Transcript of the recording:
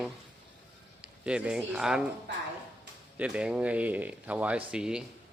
เจ๊แดงทาน เจ๊แดงไอ้ถวายสี